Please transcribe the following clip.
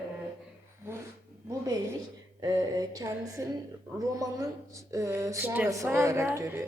Bu beylik kendisini Roma'nın sonrası olarak görüyor.